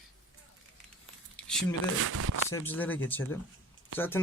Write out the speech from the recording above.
Şimdi de sebzelere geçelim. Zaten